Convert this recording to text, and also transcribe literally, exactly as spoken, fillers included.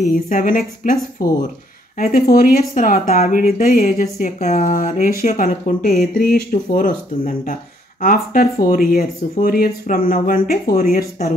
Seven X plus four. అయితే four years తర్వాత వీళ్ళిద్దరి ఏజెస్ యొక్క రేషియో కనుక్కుంటే three is to four వస్తుందంట. After four years, four years from now అంటే ఫోర్ ఇయర్స్ తర్వాత.